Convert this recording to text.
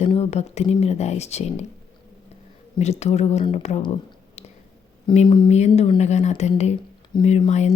భక్తిని మీరు దయచేయండి. మీరు తోడుగా ప్రభు. మేము మీ యందు ఉండగా నా తండ్రి, మీరు మా యందు.